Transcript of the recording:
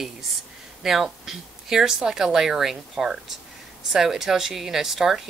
Now, here's like a layering part. So it tells you, you know, start